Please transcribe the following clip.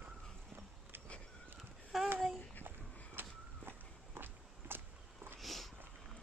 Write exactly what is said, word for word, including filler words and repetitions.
Hi.